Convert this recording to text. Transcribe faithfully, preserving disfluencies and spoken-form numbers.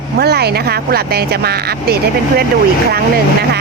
เมื่อไหร่นะคะกุหลาบแดงจะมาอัปเดตให้เพื่อนๆดูอีกครั้งหนึ่งนะคะ